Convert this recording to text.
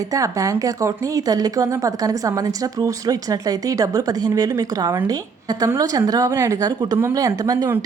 అయితే ఆ బ్యాంక్ అకౌంట్ని ఈ తల్లికి వందనం పథకానికి సంబంధించిన ప్రూఫ్స్లో ఇచ్చినట్లయితే ఈ డబ్బులు 15,000 మీకు రావండి. గతంలో చంద్రబాబు నాయుడు గారు కుటుంబంలో ఎంతమంది ఉంటే